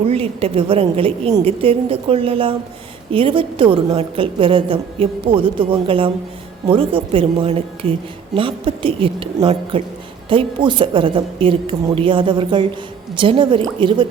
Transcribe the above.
உள்ளிட்ட விவரங்களை இங்கு தெரிந்து கொள்ளலாம். 21 நாட்கள் விரதம் எப்போது துவங்கலாம்? முருகப்பெருமானுக்கு 48 நாட்கள் தைப்பூச விரதம் இருக்க முடியாதவர்கள் ஜனவரி.